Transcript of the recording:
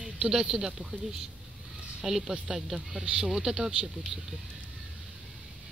Туда-сюда походи еще. Али поставь, да, хорошо. Вот это вообще будет супер.